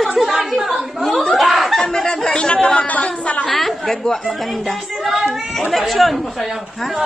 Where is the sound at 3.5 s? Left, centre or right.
Centre.